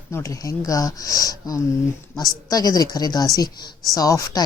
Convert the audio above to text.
ನೋಡಿರಿ ಹೆಂಗೆ ಮಸ್ತಾಗ್ಯದ್ರಿ ಖರೆ ದ್ವಾಸೆ, ಸಾಫ್ಟಾಗಿ.